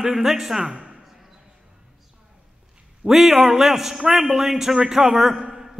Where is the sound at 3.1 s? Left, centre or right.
Centre.